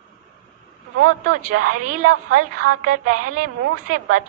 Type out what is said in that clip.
वो तो जहरीला फल खाकर पहले मुंह से।